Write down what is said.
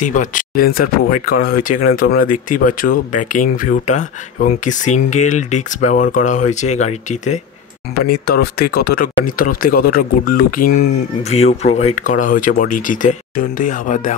দেখতেই পাচ্ছ silencer provide করা হয়েছে এখানে, তোমরা দেখতেই পাচ্ছ ব্যাকিং ভিউটা, এবং কি সিঙ্গেল ডিস্ক ব্যবহার করা হয়েছে গাড়িটিতে। কোম্পানির তরফ থেকে কতটা good looking view provide করা হয়েছে বডিটিতে। পর্যন্তই, আবার দেখা।